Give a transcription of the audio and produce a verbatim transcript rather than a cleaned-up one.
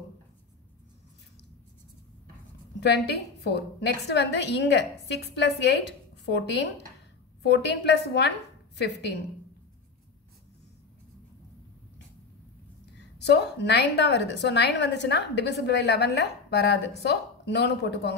Twenty four. Next வந்து இங்கே six plus eight fourteen, fourteen plus one fifteen. So nine தான் வருது. So nine வந்துச்சுன்னா divisible by லெவனில் வராது. ஸோ நோன்னு போட்டுக்கோங்க.